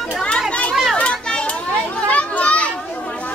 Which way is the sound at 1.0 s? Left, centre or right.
Centre.